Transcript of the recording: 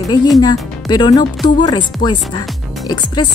Bellina, pero no obtuvo respuesta. Expresó.